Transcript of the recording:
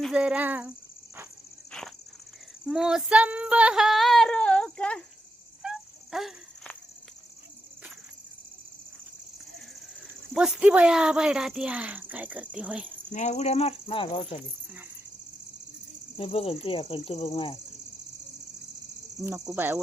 जरा मौसम बहारो का. बसती बया बायडा त्या, काय करते होय? नाही, उड्या मार माझ्या गावचाली. मी बघन तुझ्या, पण तू बघ माझ्या. नको बाया.